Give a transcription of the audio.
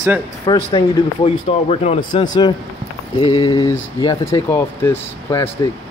First thing you do before you start working on the sensor is you have to take off this plastic.